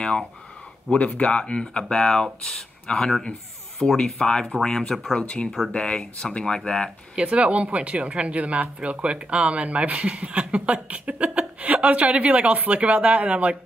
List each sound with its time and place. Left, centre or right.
0.9 s speech: left
7.2 s a woman's voice: right